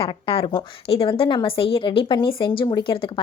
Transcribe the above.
கரெக்டாக இருக்கும். இது வந்து நம்ம ரெடி பண்ணி செஞ்சு முடிக்கிறதுக்கு.